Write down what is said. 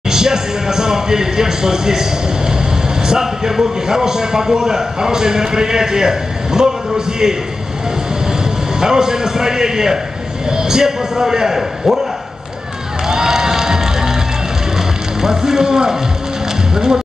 И счастливы на самом деле тем, что здесь, в Санкт-Петербурге, хорошая погода, хорошее мероприятие, много друзей, хорошее настроение. Всех поздравляю! Ура! Спасибо вам! Так вот.